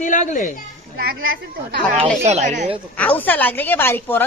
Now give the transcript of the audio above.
लागले. लागला असेल तो. आवसा लागले की बारीक पोरं.